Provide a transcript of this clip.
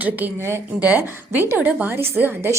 இருக்கீங்க. இந்த வீட்டோட வாரிசு அந்த